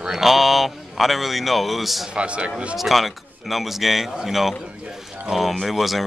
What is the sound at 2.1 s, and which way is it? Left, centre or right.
Speech, right.